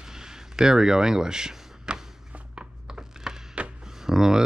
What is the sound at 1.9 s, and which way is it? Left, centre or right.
Walk, right.